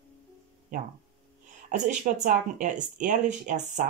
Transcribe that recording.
Ja. Also ich würde sagen, er ist ehrlich, er sagt.